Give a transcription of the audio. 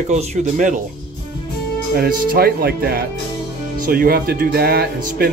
It goes through the middle, and it's tight like that. So you have to do that and spin.